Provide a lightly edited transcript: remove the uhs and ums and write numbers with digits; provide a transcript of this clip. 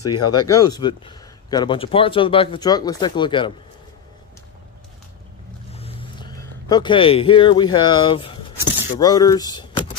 See how that goes. But got a bunch of parts on the back of the truck. Let's take a look at them. Okay, here we have the rotors.